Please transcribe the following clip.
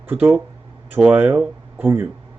구독, 좋아요, 공유.